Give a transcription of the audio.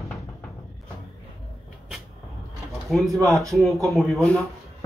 Bakunzi bacu, nk'uko mubibona.